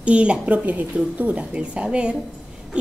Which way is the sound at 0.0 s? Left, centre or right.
Centre.